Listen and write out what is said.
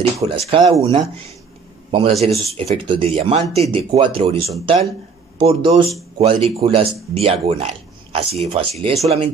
Cuadrículas cada una. Vamos a hacer esos efectos de diamante de 4 horizontal por 2 cuadrículas diagonal. Así de fácil es, solamente.